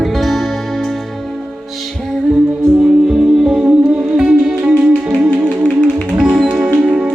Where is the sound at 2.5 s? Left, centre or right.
Right.